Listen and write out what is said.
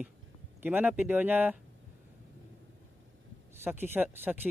Gimana videonya? Saksikan.